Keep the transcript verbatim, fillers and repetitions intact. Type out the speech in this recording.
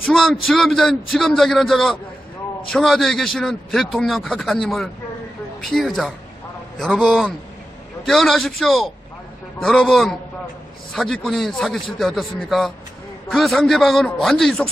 중앙지검장, 지검장이라는 자가 청와대에 계시는 대통령 각하님을 피의자. 여러분 깨어나십시오. 여러분 사기꾼이 사기칠 때 어떻습니까? 그 상대방은 완전히 속.